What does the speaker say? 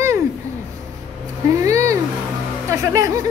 আসলে।